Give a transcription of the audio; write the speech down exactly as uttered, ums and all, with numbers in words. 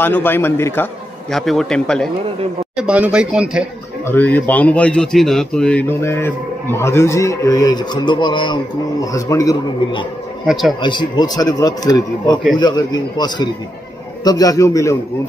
भानुबाई मंदिर का यहाँ पे वो टेम्पल है। भानुबाई कौन थे? अरे ये भानुबाई जो थी ना, तो ये इन्होंने महादेव जी, ये खंडोबा राया, उनको हस्बैंड के रूप में मिलना। अच्छा। ऐसी बहुत सारे व्रत करी थी, ओके। पूजा करी थी, उपवास करी थी, तब जाके वो मिले उनको।